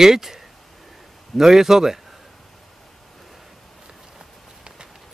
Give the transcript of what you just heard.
Geht, neue Sorte.